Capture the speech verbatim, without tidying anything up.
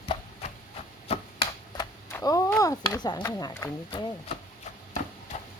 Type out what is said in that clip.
โอ้สีสันขนาดกินนี่เด้